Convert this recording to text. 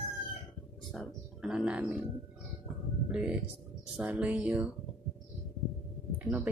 Sa ano namin, sa luyo. Ano ba?